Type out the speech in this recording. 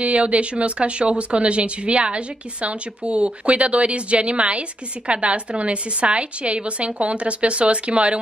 Eu deixo meus cachorros quando a gente viaja, que são tipo cuidadores de animais que se cadastram nesse site, e aí você encontra as pessoas que moram